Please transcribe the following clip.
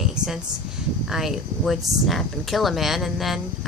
Since I would snap and kill a man, and then